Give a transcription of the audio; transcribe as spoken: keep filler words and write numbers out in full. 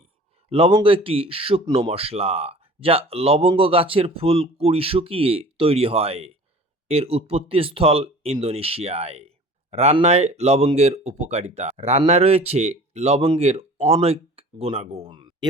লবঙ্গ একটি শুকনো মশলা, যা লবঙ্গ গাছের ফুল কুড়ি শুকিয়ে তৈরি হয়। এর উৎপত্তিস্থল ইন্দোনেশিয়ায়। রান্নায় লবঙ্গের উপকারিতা। রান্নায় রয়েছে লবঙ্গের অনেক গুণাগুণ।